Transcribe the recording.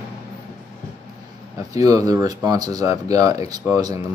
A few of the responses I've got exposing the